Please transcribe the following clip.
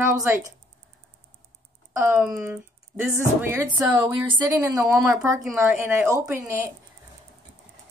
I was like, this is weird. So we were sitting in the Walmart parking lot and I opened it.